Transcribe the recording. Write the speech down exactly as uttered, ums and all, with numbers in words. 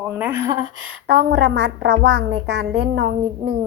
นะคะ ต้องระมัดระวังในการเล่นน้องนิดนึง